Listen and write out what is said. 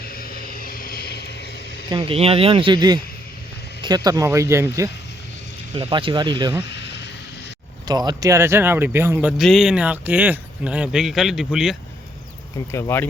કેમ કે અહીંયાથી ને સીધી ખેતરમાં વહી જાય એમ છે, એટલે પાછી વારી લે હું. તો અત્યારે છે ને આપણી ભેહું બધી ને આખી અને અહીંયા ભેગી કરી લીધી ભૂલીએ, કેમ કે વાડી.